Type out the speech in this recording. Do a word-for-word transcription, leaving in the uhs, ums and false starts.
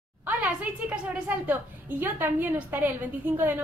Hola, soy Chica Sobresalto y yo también estaré el veinticinco de noviembre.